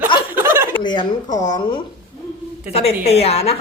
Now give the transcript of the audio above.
เหรียญของ เสด็จเตี่ยนะคะ